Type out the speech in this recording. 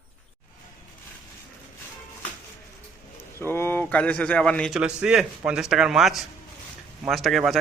তো কাজের শেষে আবার নিয়ে চলে এসেছি 50 টাকার মাছ। মাছটাকে বাছাই।